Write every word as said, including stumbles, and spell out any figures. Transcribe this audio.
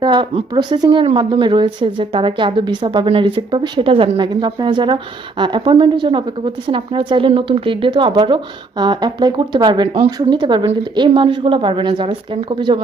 প্রসেসিংয়ের মাধ্যমে রয়েছে যে তারা কি আদৌ ভিসা পাবে না রিজেক্ট পাবে সেটা জানে না। কিন্তু আপনারা যারা অ্যাপয়েন্টমেন্টের জন্য অপেক্ষা করতেছেন, আপনারা চাইলে নতুন ক্লিক ডেতেও আবারও অ্যাপ্লাই করতে পারবেন, অংশ নিতে পারবেন। কিন্তু এই মানুষগুলো পারবে না যারা স্ক্যান কপি।